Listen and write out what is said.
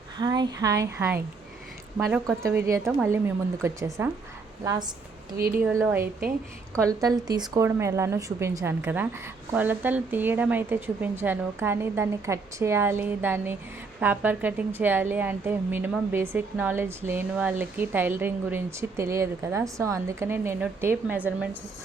Hi hi hi, మరో కొత్త వీడియోతో మళ్ళీ మీ ముందుకు వచ్చేసా. లాస్ట్ వీడియోలో అయితే కొలతలు తీసుకోవడం ఎలానో చూపించాను కదా. కొలతలు తీయడం అయితే చూపించాను, కానీ దాన్ని కట్ చేయాలి, దాన్ని పేపర్ కటింగ్ చేయాలి అంటే minimum basic knowledge లేని వాళ్ళకి టైలరింగ్ గురించి తెలియదు కదా. సో అందుకనే నేను టేప్ మెజర్మెంట్స్.